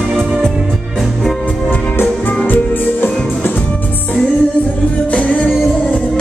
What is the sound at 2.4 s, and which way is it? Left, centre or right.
Music, left.